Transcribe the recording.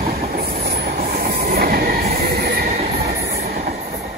(no speech)